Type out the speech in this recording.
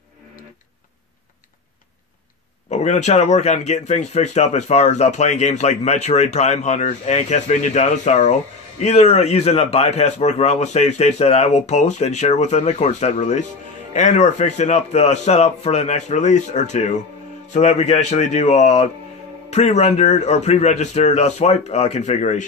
But we're going to try to work on getting things fixed up as far as playing games like Metroid Prime Hunters and Castlevania Dawn of Sorrow, either using a bypass workaround with save states that I will post and share within the Core Set release, and or fixing up the setup for the next release or two, so that we can actually do a pre-rendered or pre-registered swipe configuration.